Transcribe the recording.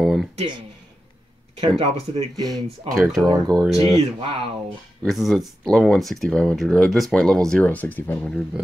Dang. Character opposite it gains Encore. Character Encore, yeah. Jeez, wow. This is its level 1 6500, or at this point, level 0 6500, but.